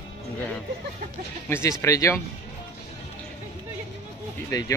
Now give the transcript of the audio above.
Да. Мы здесь пройдем и дойдем.